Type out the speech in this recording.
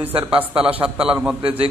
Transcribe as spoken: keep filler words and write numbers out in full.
চার পাঁচতলা সাততলার মধ্যে যে।